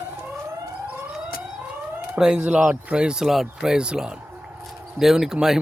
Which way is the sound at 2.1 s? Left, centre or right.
Centre.